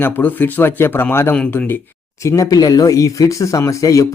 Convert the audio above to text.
Fits వచ్చే ప్రమాదం ఉంటుంది. చిన్నపిల్లల్లో ఈ ఫిట్స్ సమస్య ఎప్పుడు